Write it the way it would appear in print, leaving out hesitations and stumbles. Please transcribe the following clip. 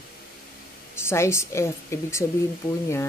Size F, ibig sabihin po niya,